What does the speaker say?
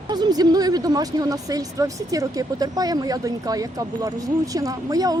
Разом зі мною від домашнього насильства всі ці роки потерпає моя донька, яка була розлучена, моя.